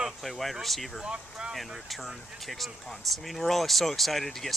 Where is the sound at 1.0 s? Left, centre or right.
Right.